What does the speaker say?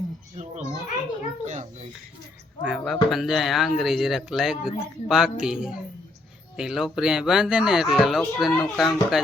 બાપાને જાય આંગળી જરાક લાગી પાકી તે લોપરી અહીં બાંધે ને એટલે લોપરીનું કામકાજ.